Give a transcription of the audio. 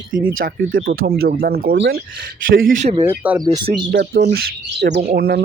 তিনি চাকরিতে প্রথম যোগদান করবেন, সেই হিসেবে তার বেসিক বেতন এবং অন্যান্য।